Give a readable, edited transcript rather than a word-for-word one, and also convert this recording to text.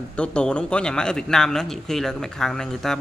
Total nó cũng có nhà máy ở Việt Nam nữa, nhiều khi là cái mặt hàng này người ta.